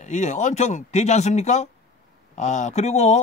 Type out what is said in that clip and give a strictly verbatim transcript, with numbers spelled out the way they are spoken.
이게 엄청 되지 않습니까? 아, 그리고.